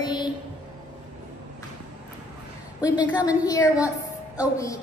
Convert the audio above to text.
We've been coming here once a week.